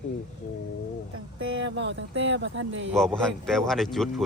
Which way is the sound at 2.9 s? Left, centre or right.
Centre.